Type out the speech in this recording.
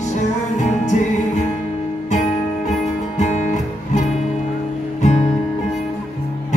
Senti.